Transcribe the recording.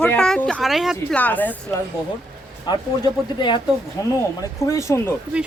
2.5 had plus. 2.5 had plus বহর। আর প্রজাপতিটা এত ঘন, মানে খুবই সুন্দর। খুবই।